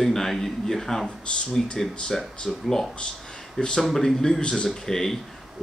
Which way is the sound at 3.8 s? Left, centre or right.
Centre.